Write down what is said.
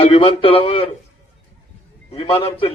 काल विमानतळावर विमान आमचं.